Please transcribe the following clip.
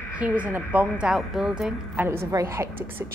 He was in a bombed out building and it was a very hectic situation.